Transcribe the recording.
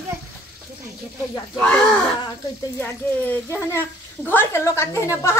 कहतैया गे जेहने घर के लोग आ तेहने बाहर।